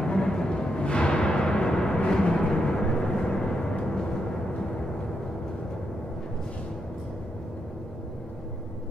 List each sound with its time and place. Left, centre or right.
0.0 s music: centre
2.0 s vehicle: centre